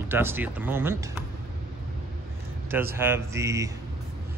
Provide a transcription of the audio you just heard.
Dusty at the moment. It does have the